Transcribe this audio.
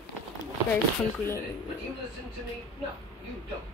Very hungry. But you listen to me? No, you don't.